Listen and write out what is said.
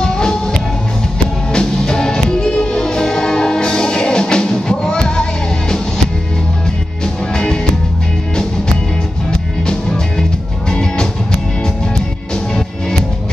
From here, yeah, oh yeah.